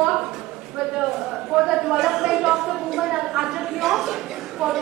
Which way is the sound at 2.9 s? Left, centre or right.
Centre.